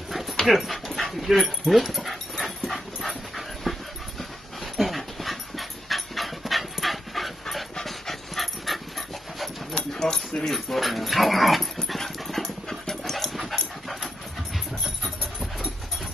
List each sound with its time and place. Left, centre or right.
0.1 s dog: centre
9.9 s a sound: centre
10.5 s dog: centre